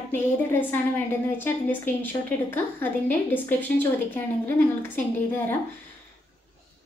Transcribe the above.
ഏത് ഡ്രസ്സാണ് വേണ്ടതെന്ന് വെച്ചാൽ അതിന്റെ സ്ക്രീൻഷോട്ട് എടുക്കുക. അതിന്റെ ഡിസ്ക്രിപ്ഷൻ ചോദിക്കുകയാണെങ്കിൽ നിങ്ങൾക്ക് സെൻഡ് ചെയ്ത് തരാം.